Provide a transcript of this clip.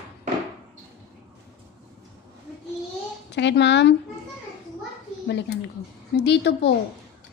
Sakit, ma'am? Balikan ko. Dito po.